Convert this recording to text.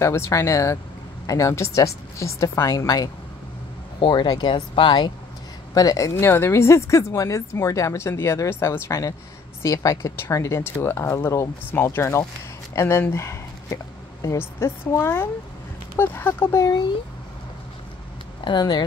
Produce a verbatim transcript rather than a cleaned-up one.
I was trying to, I know I'm just, just justifying my hoard, I guess. Bye. But uh, no, the reason is 'cause one is more damaged than the other. So I was trying to see if I could turn it into a, a little small journal. And then here, there's this one with Huckleberry. And then there's